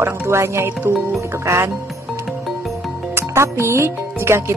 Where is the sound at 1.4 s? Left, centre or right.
Right.